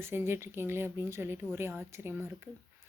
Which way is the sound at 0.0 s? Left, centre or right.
Right.